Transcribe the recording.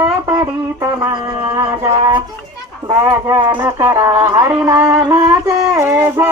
झोपडीत माझ्या. भजन करा हरिनामाचे.